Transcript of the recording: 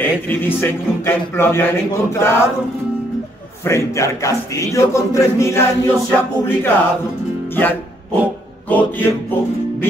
Petri dicen que un templo habían encontrado frente al castillo con 3000 años se ha publicado, y al poco tiempo.